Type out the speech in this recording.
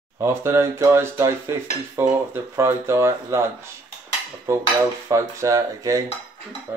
Afternoon guys, day 54 of the Prodiet lunch. I brought the old folks out again for